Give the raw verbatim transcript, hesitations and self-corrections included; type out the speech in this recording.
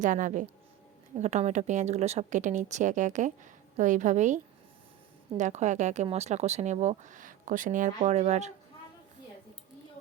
জানাবে। টমেটো পেঁয়াজগুলো সব কেটে নিচ্ছি একে একে। তো এইভাবেই দেখো একে একে মশলা কষে নেব। কষে নেওয়ার পর এবার।